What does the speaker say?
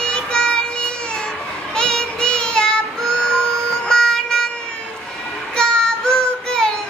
ഏന്തിയ പൂമണം കാവുകൾ.